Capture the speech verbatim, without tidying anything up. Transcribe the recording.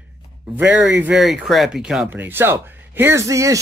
Very, very crappy company. So here's the issue.